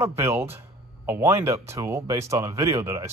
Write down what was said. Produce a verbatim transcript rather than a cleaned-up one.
To build a wind-up tool based on a video that I